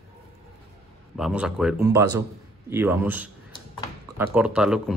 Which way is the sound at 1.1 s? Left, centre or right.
Centre.